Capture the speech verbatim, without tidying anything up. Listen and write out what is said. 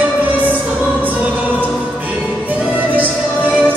Bist unser Gott in Ewigkeit.